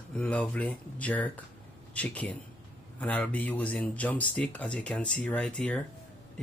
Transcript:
Lovely jerk chicken. And I'll be using drumstick, as you can see right here.